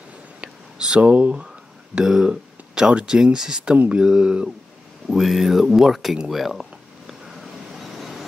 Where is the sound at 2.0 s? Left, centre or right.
Right.